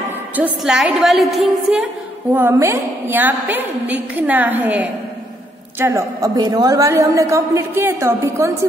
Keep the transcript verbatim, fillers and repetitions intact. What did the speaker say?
जो स्लाइड वाली थिंग्स है वो हमें यहाँ पे लिखना है। चलो अभी रोल वाले हमने कंप्लीट किए, तो अभी कौन सी?